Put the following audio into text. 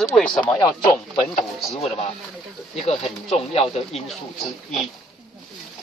为什么要种本土植物的嘛？一个很重要的因素之一。